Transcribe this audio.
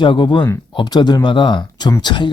작업은 업자들마다 좀 차이가